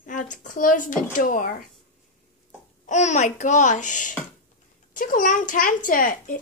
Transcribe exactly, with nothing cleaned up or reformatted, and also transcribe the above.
Now let's close the door. Oh my gosh. It took a long time to